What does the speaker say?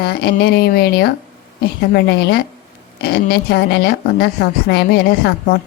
എന്റെ ഈ വീഡിയോ ഇഷ്ടപ്പെട്ടെങ്കിൽ എന്റെ ചാനൽ ഒന്ന് സബ്സ്ക്രൈബ് ചെയ്ത് സപ്പോർട്ട്.